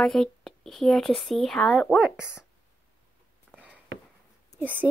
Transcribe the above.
Here to see how it works. You see?